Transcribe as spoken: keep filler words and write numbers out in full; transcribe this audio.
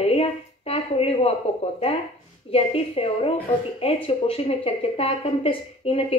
Τα έχω λίγο από κοντά, γιατί θεωρώ ότι έτσι όπως είναι και αρκετά άκαμπτες είναι.